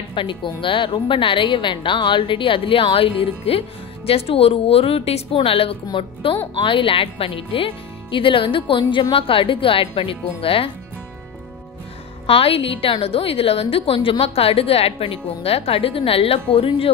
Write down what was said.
Add பண்ணிக்கோங்க. ரொம்ப நிறைய வேண்டாம், ஆல்ரெடி அதுலேயே ஆயில் இருக்குது. ஜஸ்ட் ஒரு டீஸ்பூன் அளவுக்கு மட்டும் ஆயில் ஆட் பண்ணிவிட்டு இதில் வந்து கொஞ்சமாக கடுகு ஆட் பண்ணிக்கோங்க. ஆயில் ஹீட் ஆனதும் இதில் வந்து கொஞ்சமாக கடுகு ஆட் பண்ணிக்கோங்க. கடுகு நல்லா பொரிஞ்ச